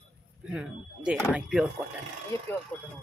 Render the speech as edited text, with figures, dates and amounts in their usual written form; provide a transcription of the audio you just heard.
दे हाँ, pure cotton है। ये प्योर कॉटन।